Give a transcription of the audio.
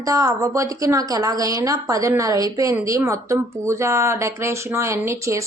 అవ్వబోతికి నాకు ఎలాగైనా 10:30 అయిపోయింది. మొత్తం పూజ డెకరేషన్ అవన్నీ.